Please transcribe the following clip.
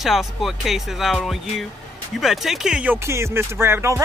Child support cases out on you. You better take care of your kids, Mr. Rabbit. Don't run.